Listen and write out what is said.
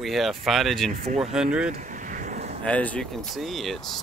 We have Phytogen 400. As you can see, it's